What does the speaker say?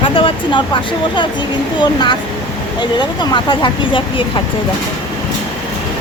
দেখাতে পারছি না, ওর পাশে বসে আছি, কিন্তু ওর নাচ, এই যে দেখো তো মাথা ঝাঁকিয়ে ঝাঁকিয়ে খাচ্ছে, দেখো।